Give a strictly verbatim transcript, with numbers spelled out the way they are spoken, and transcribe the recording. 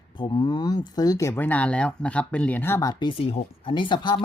ผมซื้อเก็บไว้นานแล้วนะครับ เป็นเหรียญห้าบาทปี สี่หก อันนี้สภาพ